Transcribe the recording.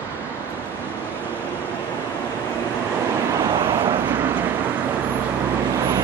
(no speech)